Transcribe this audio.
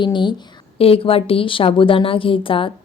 एक वाटी साबुदाणा घ्यायचा.